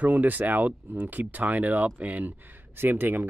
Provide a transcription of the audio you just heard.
Prune this out and keep tying it up, and same thing, I'm